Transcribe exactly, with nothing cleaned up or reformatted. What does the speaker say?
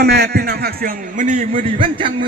แม่พี่น้องหักเสียงมื้อนี้มื้อดีวันจันทร์.